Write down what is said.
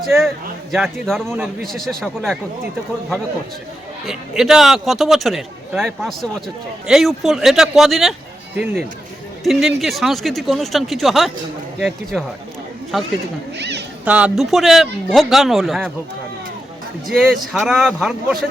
হচ্ছে জাতি ধর্ম নির্বিশেষে সকলে একত্রিত ভাবে করছে। এটা কত বছরের? প্রায় 500 বছর চলে। এটা কদিনের? 3 দিন। 3 দিন কি সাংস্কৃতিক অনুষ্ঠান কিছু হয়? কিছু হয়। সাংস্কৃতিক তা দুপুরে ভোগ গান হলো? হ্যাঁ, ভোগ খাওয়ানো। যে সারা ভারতবর্ষে।